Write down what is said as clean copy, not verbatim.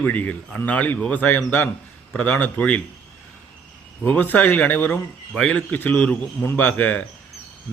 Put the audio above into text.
வழிகள். அந்நாளில் விவசாயம்தான் பிரதான தொழில். விவசாயிகள் அனைவரும் வயலுக்கு செல்வதற்கு முன்பாக.